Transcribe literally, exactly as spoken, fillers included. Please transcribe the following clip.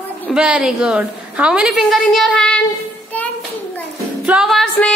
Very good. How many finger in your hand? Ten fingers. Flowers name.